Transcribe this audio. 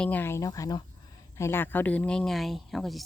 ง่ายๆเนาะค่ะเนาะ ให้รากเขาเดินง่ายๆเฮาก็สิ